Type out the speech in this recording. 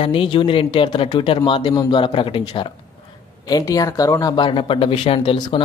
Junior NTR తన Twitter మాధ్యమం ద్వారా ప్రకటించారు. ఎన్టీఆర్ కరోనా బారిన పడ్డ విషయాన్ని తెలుసుకున్న